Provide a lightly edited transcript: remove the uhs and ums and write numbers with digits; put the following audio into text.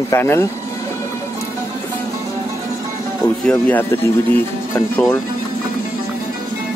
Panel. Over here we have the DVD control.